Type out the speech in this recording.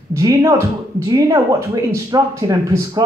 Do you know what we're instructed and prescribed?